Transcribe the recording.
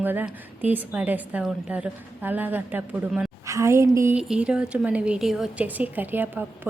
కదా, తీసి పడేస్తూ ఉంటారు. అలాగంటప్పుడు మన హాయ్ అండి, ఈరోజు మన వీడియో వచ్చేసి కరివేపాకు.